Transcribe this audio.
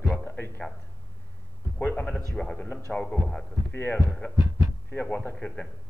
واتە ئەیکات. خۆی ئەمە لە چیوە هاتووە؟ لەم چاوگەوە هاتووە. Faire، faire واتە کردن.